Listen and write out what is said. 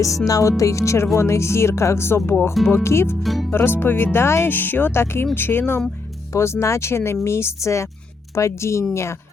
На отих червоних зірках з обох боків розповідає, що таким чином позначене місце падіння.